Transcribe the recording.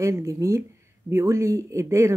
جميل بيقول لي الدايرة.